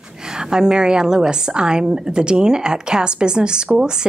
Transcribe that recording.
I'm Marianne Lewis. I'm the Dean at Cass Business School,